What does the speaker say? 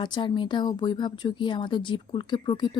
আচার, মেধা ও বৈভব জুগিয়ে আমাদের জীবকুলকে প্রকৃত।